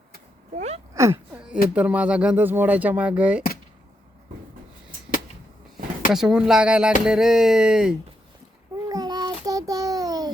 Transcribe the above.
हे तर माझा गंधच मोडायच्या माग आहे. कसं ऊन लागायला लागले रे.